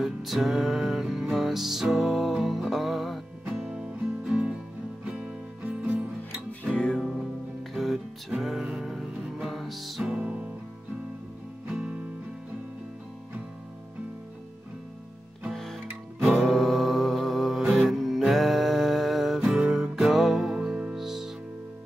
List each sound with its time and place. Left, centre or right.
0.0 s music: centre
5.6 s music: right
7.0 s music: centre
10.0 s music: right
11.7 s music: centre
15.5 s music: centre
20.9 s music: centre